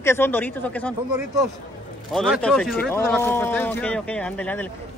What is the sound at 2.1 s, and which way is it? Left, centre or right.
Speech, centre.